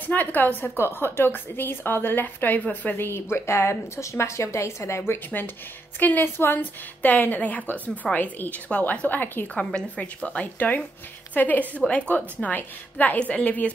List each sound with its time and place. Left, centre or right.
0.0 s a woman's voice: left
0.7 s a woman's voice: left
6.2 s a woman's voice: left
6.6 s a woman's voice: left
9.6 s a woman's voice: centre